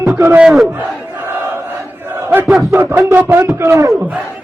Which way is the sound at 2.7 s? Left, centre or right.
Right.